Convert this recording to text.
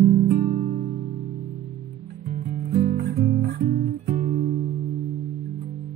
(no speech)